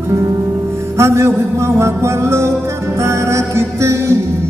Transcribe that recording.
Ah, meu irmão, água louca tara que tem.